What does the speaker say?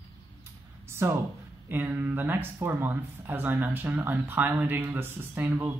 So, in the next 4 months, as I mentioned, I'm piloting the Sustainable